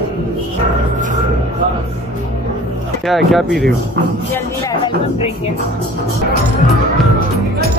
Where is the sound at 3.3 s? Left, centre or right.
Centre.